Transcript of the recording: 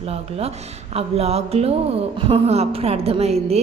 వ్లాగ్లో. ఆ వ్లాగ్లో అప్పుడు అర్థమైంది.